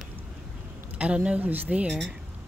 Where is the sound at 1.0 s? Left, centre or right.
Right.